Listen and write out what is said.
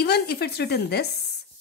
Even if it's written this,